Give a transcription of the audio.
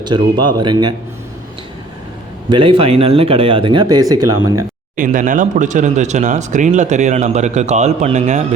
ரூபாய் வருங்க. விலை ஃபைனல்னு கிடையாதுங்க, பேசிக்கலாமுங்க. இந்த நிலம் பிடிச்சிருந்துச்சுன்னா ஸ்க்ரீனில் தெரிகிற நம்பருக்கு கால் பண்ணுங்கள்.